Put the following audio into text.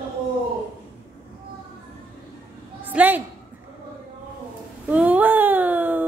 Slide. Wow!